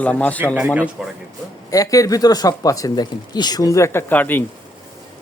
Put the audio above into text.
মাশাআল্লাহ, মানে কাজ করা কিন্তু। একের ভিতরে সব পাচ্ছেন। দেখেন কি সুন্দর একটা কাটিং।